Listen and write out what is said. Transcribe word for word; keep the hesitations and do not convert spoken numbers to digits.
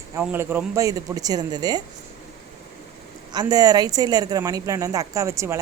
அவங்களுக்கு ரொம்ப இது பிடிச்சிருந்தது. அந்த ரைட் சைடில் இருக்கிற மணி பிளான்ட் வந்து அக்கா வச்சு வள.